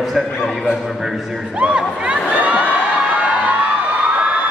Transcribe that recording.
Upset me that you guys weren't very serious about it.